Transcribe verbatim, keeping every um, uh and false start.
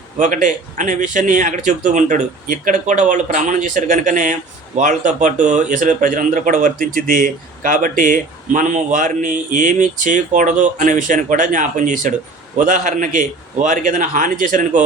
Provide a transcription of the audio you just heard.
ఒకటే అనే విషయాన్ని అక్కడ చెబుతూ ఉంటాడు. ఇక్కడ కూడా వాళ్ళు ప్రమాణం చేశారు కనుకనే వాళ్ళతో పాటు ఇశ్రాయేలు ప్రజలందరూ కూడా వర్తించింది. కాబట్టి మనము వారిని ఏమీ చేయకూడదు అనే విషయాన్ని కూడా జ్ఞాపకం చేశాడు. ఉదాహరణకి వారికి ఏదైనా హాని చేశారనుకో.